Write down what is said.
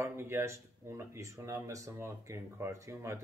می‌گشت. ایشون هم مثل ما green card ی اومده.